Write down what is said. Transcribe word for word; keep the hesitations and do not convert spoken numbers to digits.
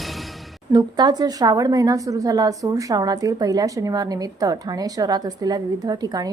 नुकताच श्रावण महिना सुरू झाला असून श्रावणातील पहिल्या शनिवार निमित्त ठाणे शहरात असलेल्या विविध ठिकाणी.